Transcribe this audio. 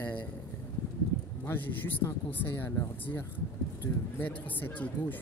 Moi, j'ai juste un conseil à leur dire, de mettre cet ego.